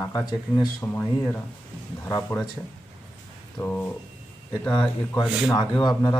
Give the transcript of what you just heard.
নাকা চেকিংয়ের সময়ই এরা ধরা পড়েছে। তো এটা কয়েকদিন আগেও আপনারা।